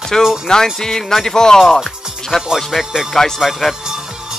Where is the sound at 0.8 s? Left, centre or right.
Centre.